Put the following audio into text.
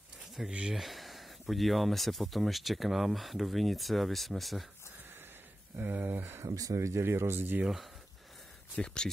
Takže podíváme se potom ještě k nám do vinice, aby jsme viděli rozdíl těch.